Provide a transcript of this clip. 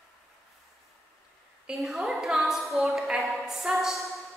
In her transport at such